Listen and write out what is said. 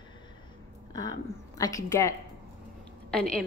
I could get an